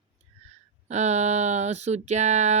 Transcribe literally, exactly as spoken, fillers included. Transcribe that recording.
เอ่อสุจา